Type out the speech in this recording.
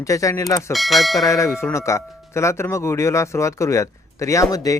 आमच्या चॅनेलला सबस्क्राईब करायला विसरू नका. चला तर मग व्हिडिओला सुरुवात करूयात. तर यामध्ये